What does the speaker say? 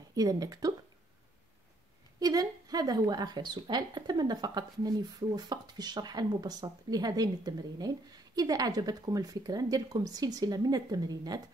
إذا نكتب. إذا هذا هو آخر سؤال. أتمنى فقط أنني وفقت في الشرح المبسط لهذين التمرينين. إذا أعجبتكم الفكرة ندير لكم سلسلة من التمرينات.